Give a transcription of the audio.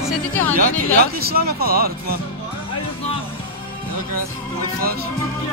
Sit dit jou hande in die lug. Ja, die slaan nogal hard, maar. Ja, okay, hou vas.